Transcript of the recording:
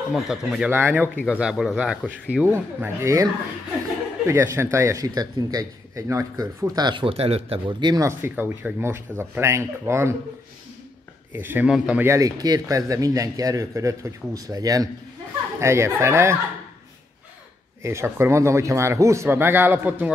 Mondhatom, hogy a lányok, igazából az Ákos fiú, meg én, ügyesen teljesítettünk egy nagy kör futás volt, előtte volt gimnasztika, úgyhogy most ez a plank van. És én mondtam, hogy elég 2 perc, de mindenki erőlködött, hogy 20 legyen. Egye fene. És akkor mondom, hogy ha már 20-ra megállapodtunk,